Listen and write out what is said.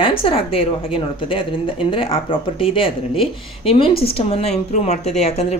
Cancer ಆಗದೆ ಇರುವ ಹಾಗೆ ನೋಡ್ತದೆ. ಅದರಿಂದ ಅಂದರೆ ಆ ಪ್ರಾಪರ್ಟಿ ಇದೆ ಅದರಲ್ಲಿ. ಇಮ್ಯೂನ್ ಸಿಸ್ಟಮನ್ನು ಇಂಪ್ರೂವ್ ಮಾಡ್ತದೆ. ಯಾಕಂದರೆ